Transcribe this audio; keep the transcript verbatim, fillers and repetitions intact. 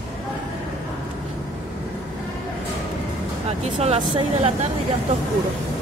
Aquí son las seis de la tarde y ya está oscuro.